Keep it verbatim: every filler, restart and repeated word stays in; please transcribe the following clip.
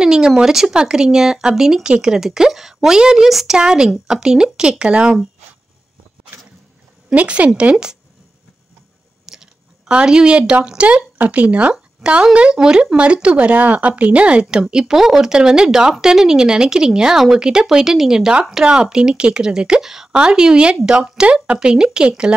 நீங்க முறைச்சு பார்க்குறீங்க அப்படின்னு கேட்குறதுக்கு why are you staring அப்படின்னு கேட்கலாம். Next sentence, are you a doctor அப்படின்னா தாங்கள் ஒரு மருத்துவரா அப்படின்னு அர்த்தம். இப்போ ஒருத்தர் வந்து டாக்டர்னு நீங்க நினைக்கிறீங்க, அவங்க கிட்ட போயிட்டு நீங்க டாக்டரா அப்படின்னு கேட்கறதுக்கு are you a doctor அப்படின்னு கேட்கலாம்.